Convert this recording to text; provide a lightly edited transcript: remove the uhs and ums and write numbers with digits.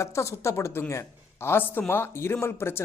ரத்தம் சுத்தப்படுத்துங்க. ஆஸ்துமா, இருமல் பிரச்சனை.